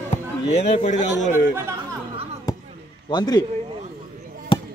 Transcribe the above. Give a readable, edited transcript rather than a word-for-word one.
ఏదే పడి రాబోలు 1-3.